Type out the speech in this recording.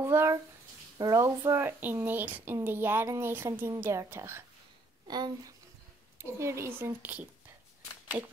Rover in de jaren 1930. En hier is een kip. Ik